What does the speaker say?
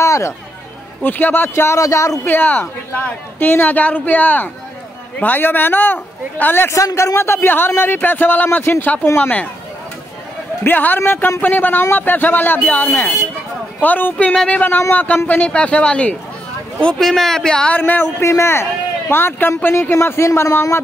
उसके बाद 4000 रुपया, 3000 रुपया। भाइयों बहनों, इलेक्शन करूंगा तो बिहार में भी पैसे वाला मशीन छापूंगा मैं। बिहार में कंपनी बनाऊंगा पैसे वाला बिहार में, और यूपी में भी बनाऊंगा कंपनी पैसे वाली। यूपी में, बिहार में, यूपी में 5 कंपनी की मशीन बनवाऊंगा।